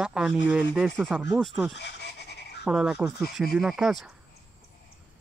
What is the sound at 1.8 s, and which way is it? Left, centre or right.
Goat, left.